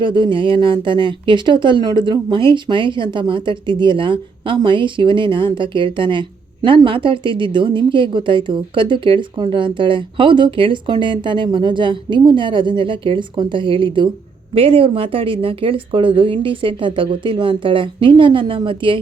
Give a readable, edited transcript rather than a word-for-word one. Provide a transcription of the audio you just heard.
ಇರೋದು ನ್ಯಾಯನ ಅಂತಾನೆ. ಎಷ್ಟೊತ್ತಲ್ಲಿ ನೋಡಿದ್ರು ಮಹೇಶ್ ಮಹೇಶ್ ಅಂತ ಮಾತಾಡ್ತಿದ್ಯಲ್ಲ, ಆ ಮಹೇಶ್ ಇವನೇನಾ ಅಂತ ಕೇಳ್ತಾನೆ. ನಾನು ಮಾತಾಡ್ತಿದ್ದಿದ್ದು ನಿಮ್ಗೆ ಹೇಗೆ ಗೊತ್ತಾಯ್ತು, ಕದ್ದು ಕೇಳಿಸ್ಕೊಂಡ್ರ ಅಂತಾಳೆ. ಹೌದು ಕೇಳಿಸ್ಕೊಂಡೆ ಅಂತಾನೆ ಮನೋಜ. ನಿಮ್ಮನ್ನ ಯಾರು ಅದನ್ನೆಲ್ಲ ಕೇಳಿಸ್ಕೊಂತ ಹೇಳಿದ್ದು? ಬೇರೆಯವ್ರು ಮಾತಾಡಿದ್ನ ಕೇಳಿಸ್ಕೊಳ್ಳೋದು ಇಂಡೀಸೆಂಟ್ ಅಂತ ಗೊತ್ತಿಲ್ವಾ ಅಂತಾಳೆ. ನಿನ್ನ ನನ್ನ ಮಧ್ಯೆ.